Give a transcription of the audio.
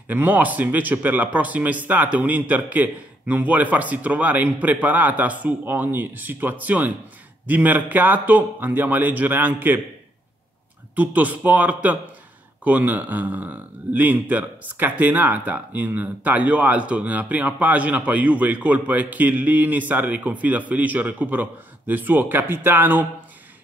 Mosse invece per la prossima estate, un Inter che non vuole farsi trovare impreparata su ogni situazione di mercato. Andiamo a leggere anche Tutto Sport con l'Inter scatenata in taglio alto nella prima pagina, poi Juve il colpo è Chiellini, Sarri confida felice il recupero del suo capitano.